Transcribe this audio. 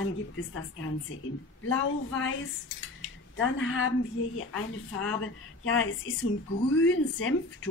Dann gibt es das Ganze in Blau-Weiß. Dann haben wir hier eine Farbe, ja, es ist so ein grün-Senfton.